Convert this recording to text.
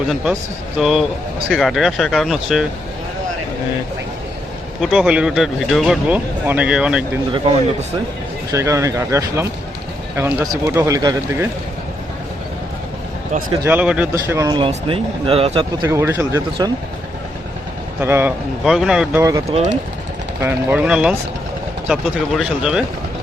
উজান pass. তো আজকে ঘাটে আসার কারণ হচ্ছে পটুয়াখালী রুটের ভিডিও করবো। অনেকে অনেক দিন ধরে কমেন্ট করতেছে, সেই কারণে ঘাটে আসলাম। এখন যাচ্ছি পটুয়াখালী ঘাটের দিকে। তো আজকে ঝালকাঠির উদ্দেশ্যে কোনো লঞ্চ নেই। যারা চাঁদপুর থেকে বরিশাল যেতে চান তারা বরগুনা রুট ব্যবহার করতে পারবেন, কারণ বরগুনা লঞ্চ চাঁদপুর থেকে বরিশাল যাবে।